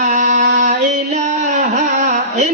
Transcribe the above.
ইলাহা।